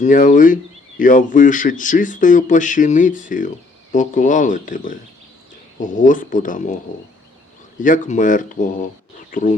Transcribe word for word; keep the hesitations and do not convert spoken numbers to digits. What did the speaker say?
Зняли і, обвивши чистою плащаницею, поклали тебе, Господа мого, як мертвого, в труну.